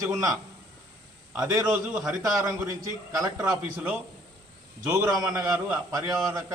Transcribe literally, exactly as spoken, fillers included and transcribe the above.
ఉన్నా అదే రోజు హరితహారం గురించి కలెక్టర్ ఆఫీసులో జోగురామన్న గారు పర్యావరణ.